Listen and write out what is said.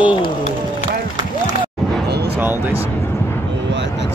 Always holidays.